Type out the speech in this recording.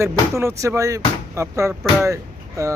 বেতন হচ্ছে ভাই আপনার প্রায়